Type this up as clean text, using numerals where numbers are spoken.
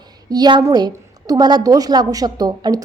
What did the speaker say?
यामुळे तुम्हाला दोष लागू शकतो आणि.